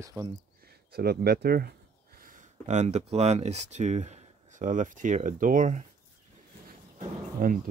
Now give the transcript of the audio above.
This one is a lot better, and the plan is to, so I left here a door, and